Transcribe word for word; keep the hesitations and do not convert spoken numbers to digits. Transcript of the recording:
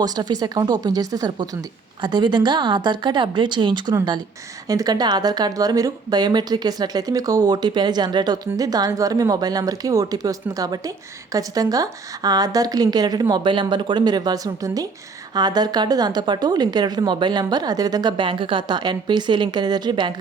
Post office account open చేస్తే సరిపోతుంది. అదేవిధంగా ఆధార్ కార్డ్ అప్డేట్ చేయించుకుని ఉండాలి. ఎందుకంటే ఆధార్ కార్డ్ ద్వారా మీరు బయోమెట్రిక్ వేసినట్లయితే మీకు ఓటీపీ అనేది జనరేట్ అవుతుంది. దాని ద్వారా మీ మొబైల్ నెంబర్కి ఓటీపీ వస్తుంది. కాబట్టి ఖచ్చితంగా ఆధార్కి లింక్ అయినటువంటి మొబైల్ నెంబర్ని కూడా మీరు ఇవ్వాల్సి ఉంటుంది. ఆధార్ కార్డు, దాంతోపాటు లింక్ అయినటువంటి మొబైల్ నెంబర్, అదేవిధంగా బ్యాంక్ ఖాతా, ఎన్పిసిఐ లింక్ అనేటువంటి బ్యాంక్.